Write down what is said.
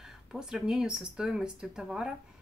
По сравнению со стоимостью товара.